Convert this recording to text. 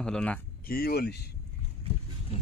হলো না। কি বলিস?